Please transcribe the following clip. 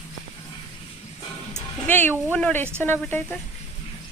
ಇದೇ ಈ ಹೂವು ನೋಡಿ ಎಷ್ಟು ಚೆನ್ನಾಗಿ ಬಿಟ್ಟೈತೆ.